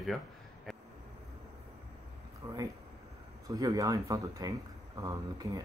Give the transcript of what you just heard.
Alright, so here we are in front of the tank, looking at.